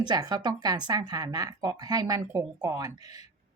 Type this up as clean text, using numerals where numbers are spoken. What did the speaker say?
จากเขาต้องการสร้างฐานะก็ให้มั่นคงก่อน